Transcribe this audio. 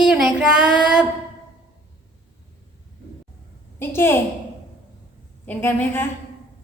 อยู่ไหนครับ นิกกี้ เห็นกันไหมคะ?